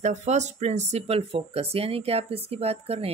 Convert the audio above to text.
The first principal focus, यानी कि आप किसकी बात कर रहे हैं?